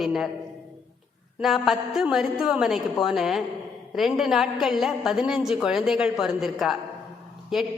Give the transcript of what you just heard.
நான் 10 மருத்துவமனைக்கு போனேன். 2 நாட்களில் 15 குழந்தைகள் பிறந்திருக்கா. 8.